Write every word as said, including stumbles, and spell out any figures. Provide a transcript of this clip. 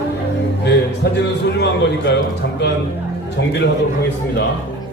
네, 사진은 소중한 거니까요. 잠깐 정비를 하도록 하겠습니다.